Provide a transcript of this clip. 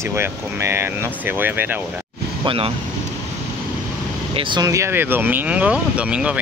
Si voy a comer, no sé, voy a ver ahora. Bueno, es un día de domingo, domingo.